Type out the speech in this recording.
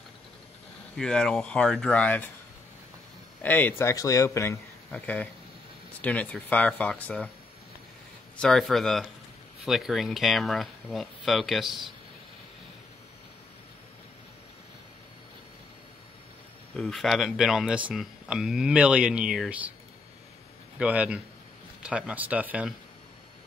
Hear that old hard drive. Hey, it's actually opening. Okay. It's doing it through Firefox though. Sorry for the flickering camera. It won't focus. Oof, I haven't been on this in a million years. Go ahead and type my stuff in.